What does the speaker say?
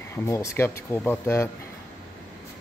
I'm a little skeptical about that.